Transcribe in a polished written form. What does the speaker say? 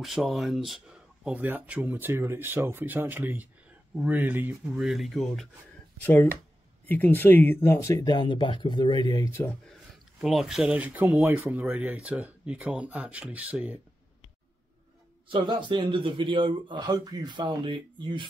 Signs of the actual material itself. It's actually really, really good. So you can see that's it down the back of the radiator. But like I said, as you come away from the radiator, you can't actually see it. So that's the end of the video. I hope you found it useful.